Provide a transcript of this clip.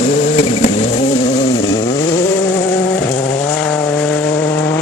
(no speech)